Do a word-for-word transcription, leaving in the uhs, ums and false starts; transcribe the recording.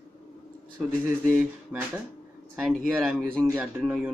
So this is the matter, and here I am using the Arduino Uno.